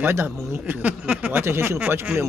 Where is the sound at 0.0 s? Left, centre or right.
Right.